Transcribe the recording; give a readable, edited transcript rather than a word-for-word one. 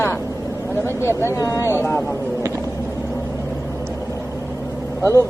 มันจะไม่เจ็บได้ไง แล้วลูก